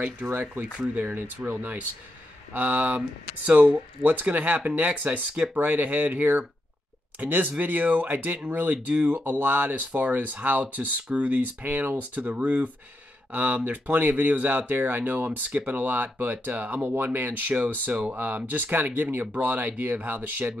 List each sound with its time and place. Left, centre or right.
0.0 s speech: right
12.2 s speech: right
13.3 s speech: right